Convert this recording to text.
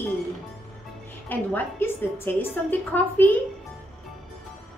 And what is the taste of the coffee?